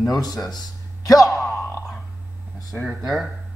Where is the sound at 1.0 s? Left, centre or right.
Left.